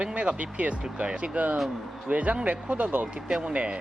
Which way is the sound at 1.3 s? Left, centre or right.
Right.